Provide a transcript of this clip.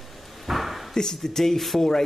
This is the D4.